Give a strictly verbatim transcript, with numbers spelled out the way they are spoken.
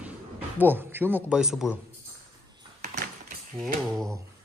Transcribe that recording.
뭐, 쥐어 먹고 맛있어 보여. 오.